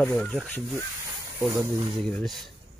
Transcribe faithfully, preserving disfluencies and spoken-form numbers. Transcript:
Sabah olacak. Şimdi oradan denize gireriz.